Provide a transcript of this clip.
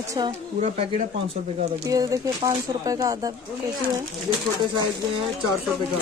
अच्छा, पूरा पैकेट है 500 रुपए का आधा। ये देखिए 500 रुपए का आधा केजी है। ये छोटे साइज में है 400 रुपए का।